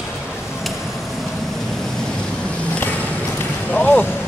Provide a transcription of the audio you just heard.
好。